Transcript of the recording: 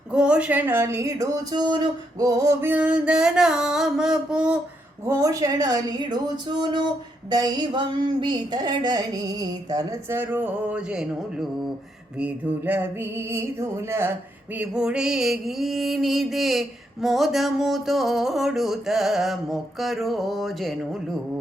ఘోషణలిడుచును గోవిందనామపు ఘోషణలిడుచును దైవం బితడని తలచరోజనులు విధుల వీధుల విభుడేగీనిదే మోదము తోడుత మొక్కరోజనులు.